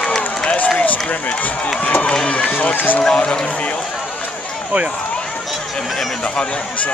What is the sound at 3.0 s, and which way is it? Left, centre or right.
Speech, left.